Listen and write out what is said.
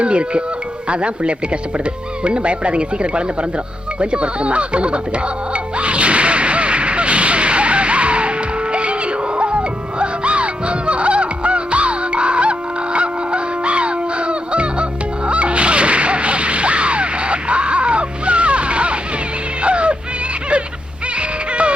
இருக்கு. அதான் புள்ள எப்படி கஷ்டப்படுது. ஒண்ணும் பயப்படாதீங்க, சீக்கிரம் குழந்தை பிறந்துரும். கொஞ்சம் பொறுத்துக்கம்மா, கொஞ்சம் பொறுத்துக்க.